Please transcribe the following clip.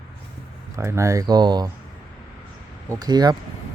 ภายในก็ โอเคครับ